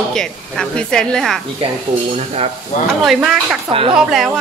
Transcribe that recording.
เก็ตอ่ะ present เลยค่ะ มีแกงปูนะครับ อร่อยมากตักสองรอบแล้วอะ